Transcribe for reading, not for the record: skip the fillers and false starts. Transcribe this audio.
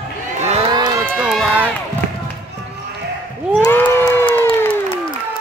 Yeah, let's go, Ryan. Woo!